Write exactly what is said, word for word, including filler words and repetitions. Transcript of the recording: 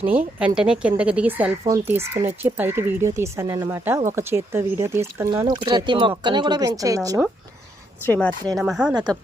వెంటనే కిందకి దిగి సెల్ ఫోన్ తీసుకుని వచ్చి పైకి వీడియో తీసాను అనమాట. ఒక చేత్తో వీడియో తీస్తున్నాను, ఒక చేత్తో ప్రతి మొక్కని కూడా పెంచేయచ్చు. చూపిస్తున్నాను. శ్రీమాత్రే నమః. నా తప్పు.